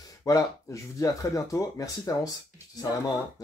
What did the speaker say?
Voilà, je vous dis à très bientôt. Merci Terence, je te serre la main. Hein.